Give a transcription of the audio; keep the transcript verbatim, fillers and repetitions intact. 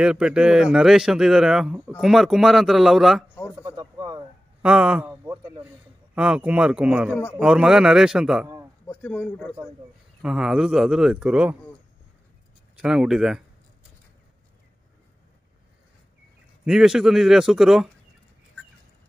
ಪೇಟೆ ನರೇಶ್ ಅಂತ ಇದ್ದಾರೆ. ಕುಮಾರ್ ಕುಮಾರ್ ಅಂತಾರಲ್ಲ ಅವರಾ? ಹಾಂ ಹಾಂ ಕುಮಾರ್ ಕುಮಾರ್ ಅವ್ರ ಮಗ ನರೇಶ್ ಅಂತ. ಹಾಂ ಹಾಂ ಅದ್ರದ್ದು ಅದ್ರದ್ದು ಐತೆ ಕರು, ಚೆನ್ನಾಗಿ ಹುಟ್ಟಿದೆ. ನೀವು ಎಷ್ಟಕ್ಕೆ ತಂದಿದ್ರಿ ಹಸು ಕರು?